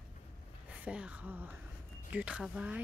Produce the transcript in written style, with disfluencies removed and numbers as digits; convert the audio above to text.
Faire du travail.